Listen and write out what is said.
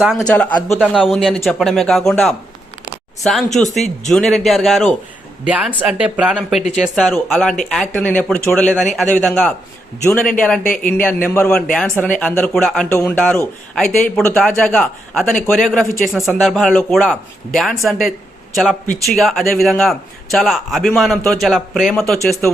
Song చాలా అద్భుతంగా ఉంది అని చెప్పడమే కాకుండా సాంగ్ చూస్తే జూనియర్ ఎన్టీఆర్ గారు డ్యాన్స్ అంటే ప్రాణం పెట్టి చేస్తారు, అలాంటి యాక్టర్ నేను ఎప్పుడు చూడలేదని, అదేవిధంగా జూనియర్ ఎన్టీఆర్ అంటే India number 1 dancer అని అందరూ కూడా అంటూ ఉంటారు. అయితే ఇప్పుడు తాజాగా అతని కొరియోగ్రఫీ చేసిన సందర్భాలలో కూడా డ్యాన్స్ అంటే చాలా పిచ్చిగా, అదేవిధంగా చాలా అభిమానంతో చాలా ప్రేమతో చేస్తూ.